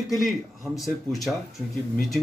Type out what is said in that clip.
हमसे पूछा, चूंकि मीटिंग।